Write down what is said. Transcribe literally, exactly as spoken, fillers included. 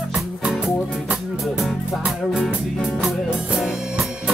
You from Courtney to the fiery deep well, thank you.